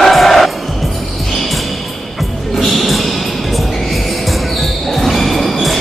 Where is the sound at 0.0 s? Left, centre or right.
Centre.